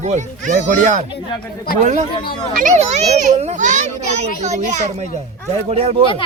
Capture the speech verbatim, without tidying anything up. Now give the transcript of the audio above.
બોલ, જય ખોડિયાર બોલ ને. અરે બોલ ને, રૂહી શરમાઈ જાય. જય ખોડિયાર બોલ.